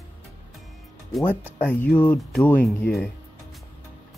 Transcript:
What are you doing here?